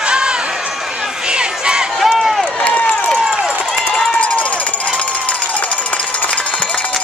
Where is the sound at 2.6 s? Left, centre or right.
Left.